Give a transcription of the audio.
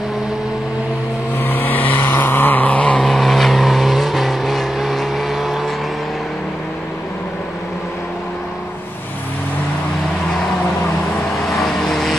(no speech)